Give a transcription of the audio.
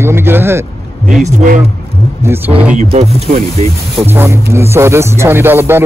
Let me get a hat. These 12? These 12? I give you both for 20, B. For 20? So this is a $20 bundle.